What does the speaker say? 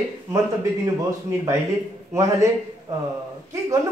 मन्तव्य दिनुभयो सुनिल भाइले। उहाँले के गर्नु।